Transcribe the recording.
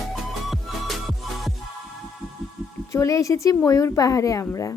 চলে এসেছি ময়ূর পাহাড়ে আমরা।